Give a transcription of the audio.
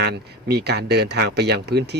มีการเดินทางไปยังพื้นที่